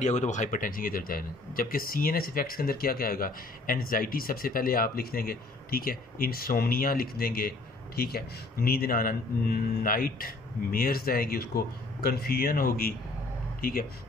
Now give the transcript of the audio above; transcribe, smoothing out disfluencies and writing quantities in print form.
होगा तो वो हाइपरटेंशन की तरफ जाएगा। जबकि CNS effects के अंदर क्या क्या आएगा, एनजाइटी सबसे पहले आप लिख देंगे, ठीक है, इंसोमनिया लिख देंगे, ठीक है, नींद ना आना, नाइट मेयर्स आएंगी उसको, कन्फ्यूजन होगी, ठीक है।